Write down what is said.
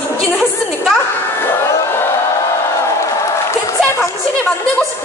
있기는 했습니까? 대체 당신이 만들고 싶은